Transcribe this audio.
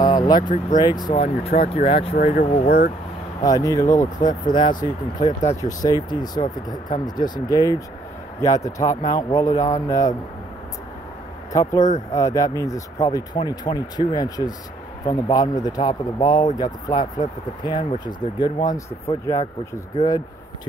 Electric brakes, so on your truck your actuator will work. Need a little clip for that so you can clip, that's your safety, so if it comes disengaged. You got the top mount welded on coupler. That means it's probably 20-22 inches from the bottom to the top of the ball. You got the flat flip with the pin, which is the good ones, the foot jack, which is good.